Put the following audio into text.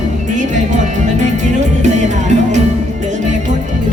หนีไปหมดแต่แม่กินรุ่นใส่หลานน้องหรือแม่คน